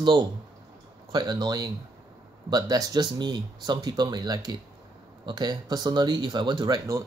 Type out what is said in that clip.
Slow, quite annoying, but that's just me. Some people may like it. Okay, personally, if I want to write note,